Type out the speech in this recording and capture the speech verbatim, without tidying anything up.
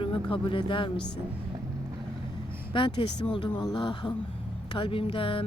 Kabul eder misin? Ben teslim oldum Allah'ım. Kalbimden.